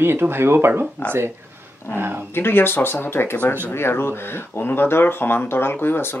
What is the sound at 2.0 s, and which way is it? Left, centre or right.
Speech, right.